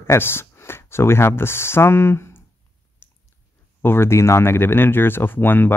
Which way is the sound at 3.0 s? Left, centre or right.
Left.